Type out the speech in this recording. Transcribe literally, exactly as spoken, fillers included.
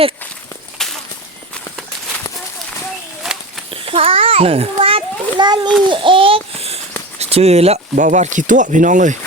ขอ น่ะ วัดนั่นอีเอก จื้อละบ่าวาดขี้ตัวพี่น้องเอ้ย.